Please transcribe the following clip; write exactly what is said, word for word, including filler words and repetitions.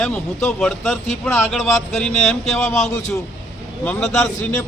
એમ હું તો વળતરથી પણ આગળ વાત કરીને એમ કહેવા માગું છું, મામલતદારશ્રીને.